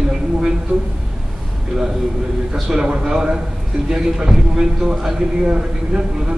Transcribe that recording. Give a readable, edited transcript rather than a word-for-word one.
En algún momento, en el caso de la guardadora, sentía que en cualquier momento alguien le iba a recriminar, por lo tanto.